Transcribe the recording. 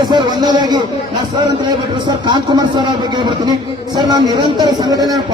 Sir, ಒಂದನೇದಾಗಿ ನಾ sir ಅಂತ ಹೇಳ್ಬಿಟ್ರು ಸರ್, ಕಾಂತ್ ಕುಮಾರ್ ಸರ್ ಅವ್ರ ಬಗ್ಗೆ ಹೇಳ್ಬಿಡ್ತೀನಿ ಸರ್. ನಾನು ನಿರಂತರ ಸಂಘಟನೆ.